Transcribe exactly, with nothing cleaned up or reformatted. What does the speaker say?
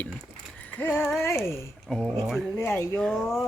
เคย โอ้ กินเรื่อยอยู่